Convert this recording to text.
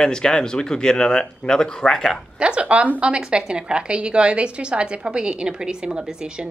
This game is we could get another cracker. That's what I'm expecting, a cracker. You go, these two sides, they're probably in a pretty similar position.